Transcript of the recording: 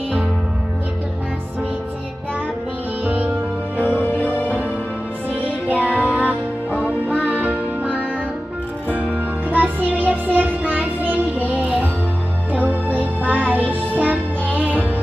Нету на свете добрей. Люблю тебя, о мама. Красивее всех на земле, ты улыбаешься мне.